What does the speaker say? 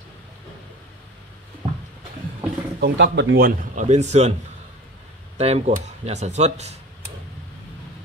Công tắc bật nguồn ở bên sườn, tem của nhà sản xuất.